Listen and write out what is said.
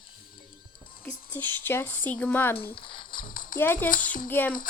Jesteście Sigmami. Jedziesz GMK.